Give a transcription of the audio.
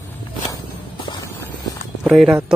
Predator.